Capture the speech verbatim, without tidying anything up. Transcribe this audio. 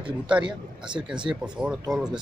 Tributaria. Acérquense, por favor, todos los vecinos.